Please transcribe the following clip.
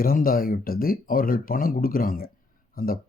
திறந்தாகிவிட்டது. அவர்கள் பணம் கொடுக்குறாங்க. அந்த.